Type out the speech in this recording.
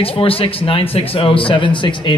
646-960-768.